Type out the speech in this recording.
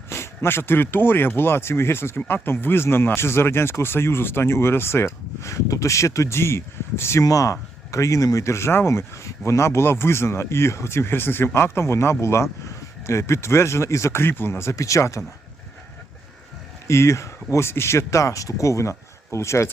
Наша територія була цим Гельсінським актом визнана ще за Радянського Союзу в стані УРСР. Тобто ще тоді всіма країнами і державами вона була визнана. І цим Гельсінським актом вона була підтверджена і закріплена, запечатана. І ось іще та штуковина, виходить,